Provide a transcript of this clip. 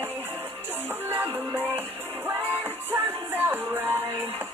Just remember me when it turns out right.